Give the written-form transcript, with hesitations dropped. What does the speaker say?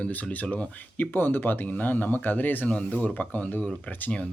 வந்து சொல்லி சொல்லுவோம். இப்போ வந்து பார்த்தீங்கன்னா, நம்ம கதிரேசன் வந்து ஒரு பக்கம் வந்து ஒரு பிரச்சனையை வந்து.